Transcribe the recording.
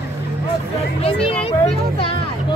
I mean, I feel bad.